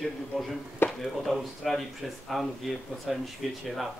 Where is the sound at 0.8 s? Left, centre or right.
Left.